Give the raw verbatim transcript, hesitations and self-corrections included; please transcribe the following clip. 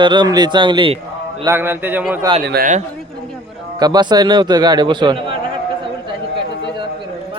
रमली चांगली लागणार, त्याच्यामुळे आले नाही हं? का बसाय नव्हतं गाडी बसवा. माझा हात कसा उलटा इकडनं तुझ्या फिरवून.